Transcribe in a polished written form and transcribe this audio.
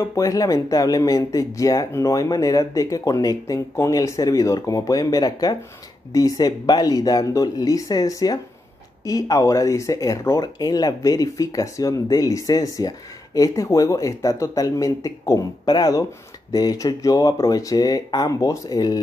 Pues lamentablemente ya no hay manera de que conecten con el servidor. Como pueden ver acá, dice validando licencia y ahora dice error en la verificación de licencia. Este juego está totalmente comprado. De hecho, yo aproveché ambos, el